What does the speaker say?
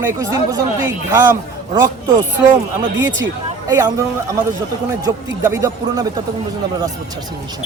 21 দিন পর্যন্ত এই ঘাম, রক্ত, শ্রম আমরা দিয়েছি। এই আন্দোলন আমাদের যতক্ষণে যৌক্তিক দাবি দাবা পূরণ হবে ততক্ষণ পর্যন্ত আমরা রাজপথ ছাড়ছি না।